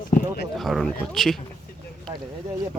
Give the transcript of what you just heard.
ধারণ করছি।